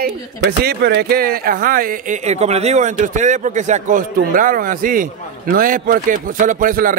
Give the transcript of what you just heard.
Pues sí, pero es que, ajá, como les digo, entre ustedes porque se acostumbraron así. No es porque solo por eso la